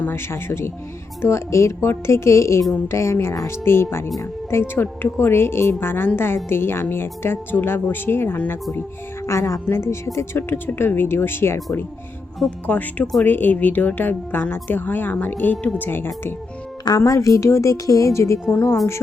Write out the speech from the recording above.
আমার শাশুড়ি। তো এরপর থেকে এই রুমটায় আমি আর আসতেই পারি না। তাই ছোট্ট করে এই বারান্দাতেই আমি একটা চুলা বসিয়ে রান্না করি আর আপনাদের সাথে ছোট্ট ছোট্ট ভিডিও শেয়ার করি। খুব কষ্ট করে এই ভিডিওটা বানাতে হয় আমার এইটুক জায়গাতে। আমার ভিডিও দেখে যদি কোনো অংশ